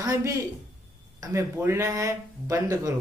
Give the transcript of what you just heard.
भी हमें बोलना है बंद करो।